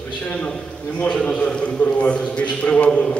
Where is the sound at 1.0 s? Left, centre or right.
Centre.